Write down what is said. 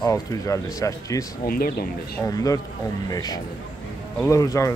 658 14 15. 14 15. Bəli. Allah ucanızdan.